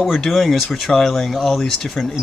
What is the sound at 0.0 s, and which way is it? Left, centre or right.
Speech, centre.